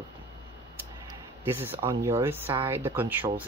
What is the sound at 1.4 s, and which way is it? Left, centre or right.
Speech, centre.